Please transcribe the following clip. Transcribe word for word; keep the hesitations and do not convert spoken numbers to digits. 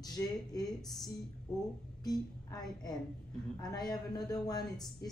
J A C O P I N. Mm-hmm. And I have another one, it's.